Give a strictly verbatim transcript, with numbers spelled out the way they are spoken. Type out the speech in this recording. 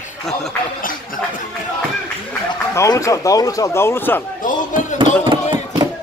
Davulu çal, davulu çal, davulu çal. Davul nerede? Davul buraya getir.